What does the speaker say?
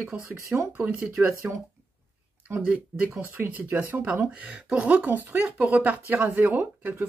Déconstruction pour une situation, on déconstruit une situation, pardon, pour reconstruire, pour repartir à zéro. Quelquefois,